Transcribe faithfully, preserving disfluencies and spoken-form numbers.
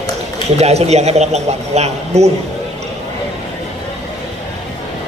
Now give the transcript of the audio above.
คุณยายทุเรียนให้ไปรับรางวัลข้างล่างนู่น